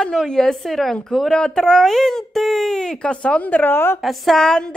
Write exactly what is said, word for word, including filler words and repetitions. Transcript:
Noi essere ancora attraenti! Cassandra? Cassandra!